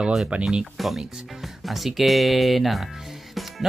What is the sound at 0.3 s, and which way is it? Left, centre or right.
Speech, centre.